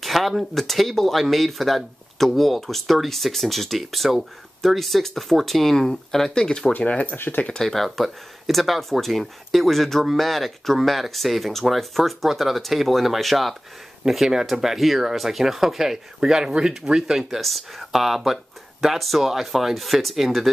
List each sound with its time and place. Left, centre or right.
0.0 s speech: centre
6.8 s speech: left
7.5 s speech: centre
17.4 s speech: centre